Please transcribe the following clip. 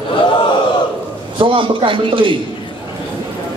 Seorang bekas menteri.